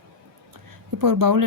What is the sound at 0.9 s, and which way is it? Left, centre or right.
Speech, right.